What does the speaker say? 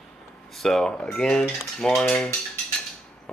So again, morning.